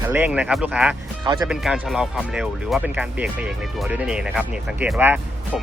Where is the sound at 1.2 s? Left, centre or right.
Centre.